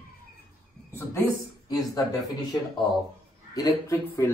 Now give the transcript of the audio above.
So this is the definition of electric field.